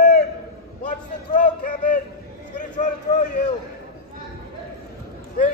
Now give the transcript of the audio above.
Watch the throw, Kevin. He's gonna try to throw you. There.